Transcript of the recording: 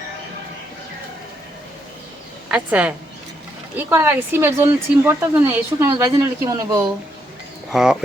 আচ্ছা, এই করার আগে সিমের জন্য, সিম ভর্তার জন্য এই শুকনো মাছ ভাজে নিলে কি মনে হবো? হ্যাঁ।